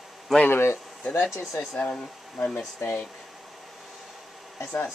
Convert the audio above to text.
Wait a minute. Did I just say 7? My mistake. It's not.